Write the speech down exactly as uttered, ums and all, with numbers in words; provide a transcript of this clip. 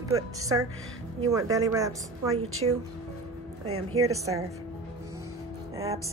But sir, you want belly rubs while you chew? I am here to serve. Absolutely.